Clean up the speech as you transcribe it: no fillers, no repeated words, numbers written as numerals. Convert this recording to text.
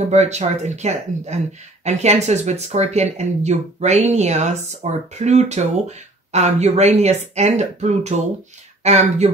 Birth chart and Cancers with Scorpion and Uranus or Pluto, Uranus and Pluto.